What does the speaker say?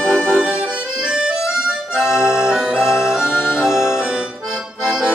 (no speech)